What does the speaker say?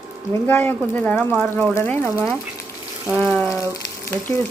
வெங்காயம் கொஞ்சம் நிறம் மாறின உடனே நம்ம வெட்டி.